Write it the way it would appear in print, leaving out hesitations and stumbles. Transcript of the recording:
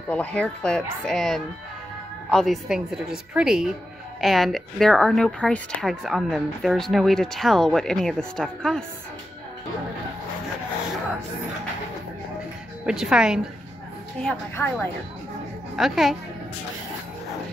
Little hair clips and all these things that are just pretty, and there are no price tags on them. There's no way to tell what any of the stuff costs. What'd you find? They have my highlighter. Okay.